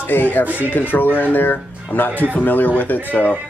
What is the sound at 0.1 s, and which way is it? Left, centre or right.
Speech, left.